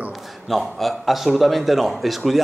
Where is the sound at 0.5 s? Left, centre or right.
Centre.